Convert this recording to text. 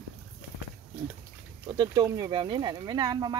ก็จะจมอยู่แบบนี้แหละไม่นานประมาณ